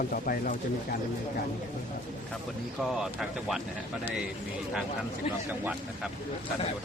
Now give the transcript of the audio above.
ต่อไปเราจะมีการดำเนินการยังไงบ้างครับ ครับวันนี้ก็ทางจังหวัดนะฮะก็ได้มีทางท่านสิบรองจังหวัดนะครับท่านโย